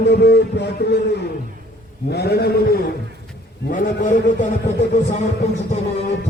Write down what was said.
పాటులను మరణమును మన కొరకు తన పితకు సమర్పించుటను.